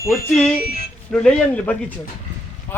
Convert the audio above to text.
వచ్చి నువ్వు లేయని బతికిచ్చాడు.